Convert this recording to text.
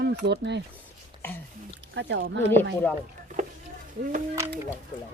สดไง ก็จะออกมา นี่ ใหม่ ปูลอง ปูลองปูลอง